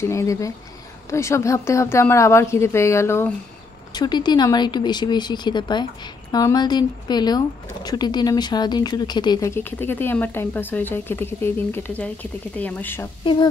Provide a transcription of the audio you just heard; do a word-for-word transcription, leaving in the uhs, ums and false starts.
নেই দেবে। তো এইসব ভাবতে ভাবতে আমার আবার খিদে পেয়ে গেল। ছুটির দিন আমার একটু বেশি বেশি খিদে পায়, নর্মাল দিন পেলেও ছুটির দিন আমি সারাদিন শুধু খেতেই থাকি। খেতে খেতেই আমার টাইম পাস হয়ে যায়, খেতে খেতেই দিন কেটে যায়, খেতে খেতেই আমার সব। এভাবে।